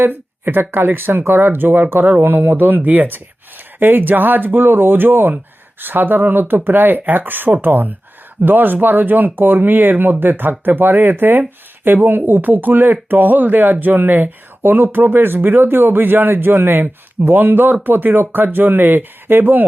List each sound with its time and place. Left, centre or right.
0.0 s speech: right